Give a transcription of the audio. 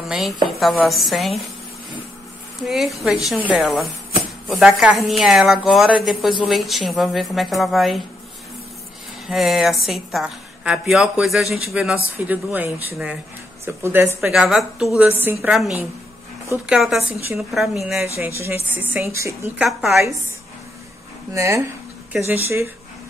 Também, que tava sem. E leitinho dela. Vou dar carninha a ela agora e depois o leitinho. Vamos ver como é que ela vai aceitar. A pior coisa é a gente ver nosso filho doente, né? Se eu pudesse, pegava tudo assim pra mim. Tudo que ela tá sentindo pra mim, né, gente? A gente se sente incapaz, né? Que a gente...